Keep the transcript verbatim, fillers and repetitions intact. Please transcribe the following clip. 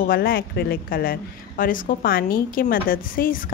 वाला acrylic colour, और इसको पानी की मदद से इसका।